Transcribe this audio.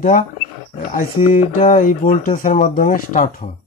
আইসিটা এই ভোল্টেজের মাধ্যমে স্টার্ট হয়।